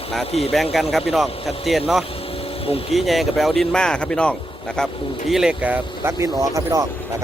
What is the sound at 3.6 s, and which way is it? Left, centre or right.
Speech, centre.